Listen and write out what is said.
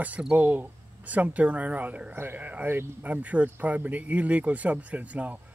Possible something or another. I'm sure it's probably an illegal substance now.